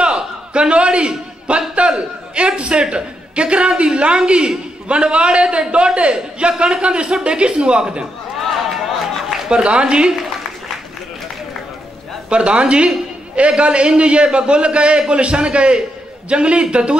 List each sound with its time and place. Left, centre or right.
0.0 s a sound: right
1.8 s a man's voice: right
9.5 s a man's voice: right
12.3 s a man's voice: right